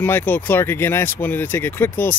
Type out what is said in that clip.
Michael Clark again. I just wanted to take a quick little